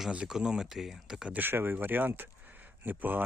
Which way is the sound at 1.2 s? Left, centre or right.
Right.